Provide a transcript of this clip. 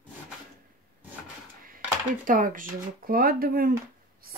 И также выкладываем.